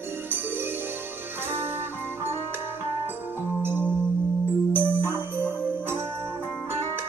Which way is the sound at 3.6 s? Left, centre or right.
Right.